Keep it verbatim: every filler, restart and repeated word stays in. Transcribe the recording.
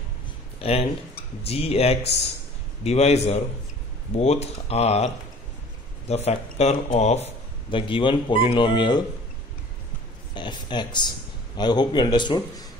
And gx divisor both are the factor of the given polynomial fx. I hope you understood.